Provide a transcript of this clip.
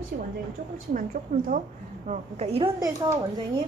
원장님 조금씩만 조금 더, 그러니까 이런 데서 원장님.